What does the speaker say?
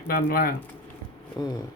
ด้านล่าง